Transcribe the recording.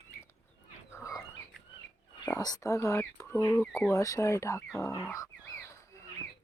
রাস্তাঘাট পুরো কুয়াশায় ঢাকা।